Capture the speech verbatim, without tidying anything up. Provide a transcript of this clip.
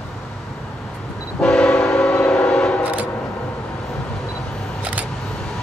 (no speech)